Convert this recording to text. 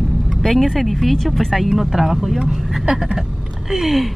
¿Ven ese edificio? Pues ahí no trabajo yo.